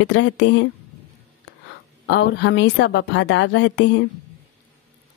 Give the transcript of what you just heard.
रहते हैं और हमेशा वफादार रहते हैं।